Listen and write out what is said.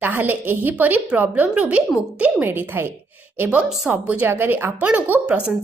ତାହେଲେ ଏହିପରି ପ୍ରୋବ୍ଲେମରୁ ବି ମୁକ୍ତି ମିଳିଥାଏ ଏବଂ ସବୁ ଜାଗାରେ ଆପଣଙ୍କୁ ପ୍ରଶଂସା।